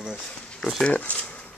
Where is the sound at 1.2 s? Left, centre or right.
Left.